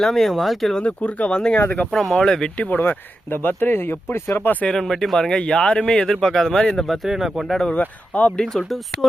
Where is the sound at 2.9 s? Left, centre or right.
Left.